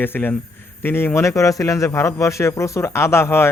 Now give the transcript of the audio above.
গিয়েছিলেন। তিনি মনে করেছিলেন যে ভারতবর্ষে প্রচুর আদা হয়।